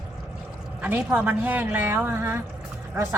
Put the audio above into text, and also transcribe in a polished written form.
อันนี้พอมันแห้งแล้วนะฮะเรา